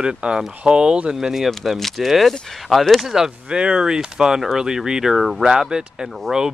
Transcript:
It on hold, and many of them did. This is a very fun early reader, Rabbit and